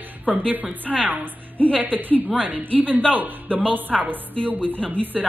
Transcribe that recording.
From different towns. He had to keep running, even though the Most High was still with him. He said,